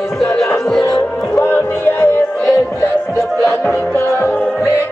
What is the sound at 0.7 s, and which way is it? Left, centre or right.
Music, centre.